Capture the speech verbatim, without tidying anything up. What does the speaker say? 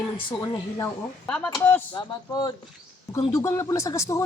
Imong igsuon nga hilaw oh. Salamat, boss. Salamat pod. Dugang-dugang na po na sa gastuhon.